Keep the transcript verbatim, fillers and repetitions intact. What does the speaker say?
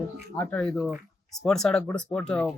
ಆಟ ಇದು ಸ್ಪೋರ್ಟ್ಸ್ ಆಡೋಕೆ ಕೂಡ ಸ್ಪೋರ್ಟ್ಸ್.